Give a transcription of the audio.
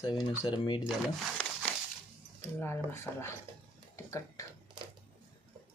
चवीनुसार मीठ झालं. लाल मसाला तिखट.